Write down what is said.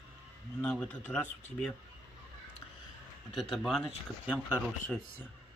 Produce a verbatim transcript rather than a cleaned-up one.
Она в этот раз у тебя вот эта баночка прям хорошая вся.